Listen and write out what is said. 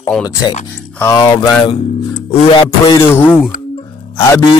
On attack. Oh, baby. Ooh, I pray to who? I be.